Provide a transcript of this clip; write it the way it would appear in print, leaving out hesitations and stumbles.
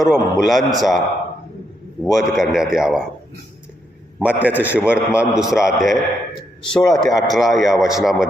सर्व मुलांचा वध करण्यात यावा. मत्त्याचं शुभवर्तमान, दुसरा अध्याय, 16 ते 18 या वचनामध्ये.